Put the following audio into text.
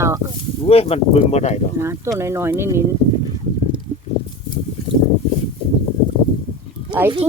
เว้ย มันเบิ่งบ่ได้ดอก นะ ตัวน้อยๆ นี่ๆ ไอ้